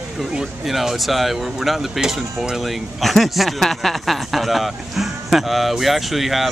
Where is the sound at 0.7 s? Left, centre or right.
Centre.